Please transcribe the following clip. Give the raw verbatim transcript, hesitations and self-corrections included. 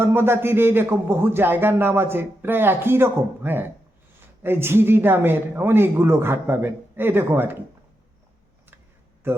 নর্মদা তীরে এরকম বহু জায়গার নাম আছে, প্রায় একই রকম। হ্যাঁ, এই ঝিরি নামের অনেকগুলো ঘাট পাবেন, এরকম আর কি। তো।